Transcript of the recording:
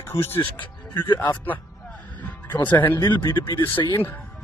Akustisk hyggeaftener. Vi kommer til at have en lille bitte, bitte scene.